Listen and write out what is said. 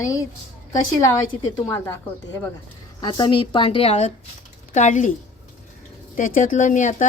आणि कशी लावायची ते तुम्हाला दाखवते. हे बघा, आता मी पांढरी हळद काढली, त्याच्यातलं मी आता.